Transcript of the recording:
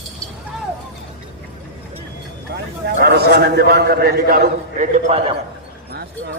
కరసాని దివాకర్ రెడ్డి గారు, రెడ్డిపాలెం.